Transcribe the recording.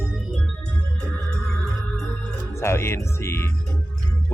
สาว ANC.